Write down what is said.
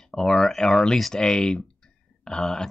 Or at least a